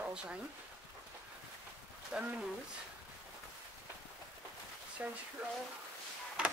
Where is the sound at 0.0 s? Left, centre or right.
Centre.